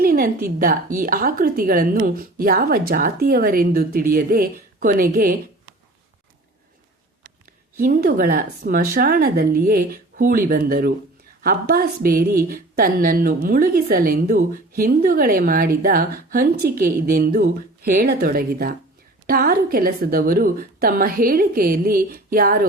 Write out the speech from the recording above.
ಕಲ್ಲಿನಂತಿದ್ದ ಈ ಆಕೃತಿಗಳನ್ನು ಯಾವ ಜಾತಿಯವರೆಂದು ತಿಳಿಯದೆ ಕೊನೆಗೆ ಹಿಂದೂಗಳ ಸ್ಮಶಾನದಲ್ಲಿಯೇ ಹೂಳಿ ಬಂದರು. ಅಬ್ಬಾಸ್ ಬೇರಿ ತನ್ನನ್ನು ಮುಳುಗಿಸಲೆಂದು ಹಿಂದೂಗಳೇ ಮಾಡಿದ ಹಂಚಿಕೆ ಇದೆಂದು ಹೇಳತೊಡಗಿದ. ಟಾರು ಕೆಲಸದವರು ತಮ್ಮ ಹೇಳಿಕೆಯಲ್ಲಿ ಯಾರೋ.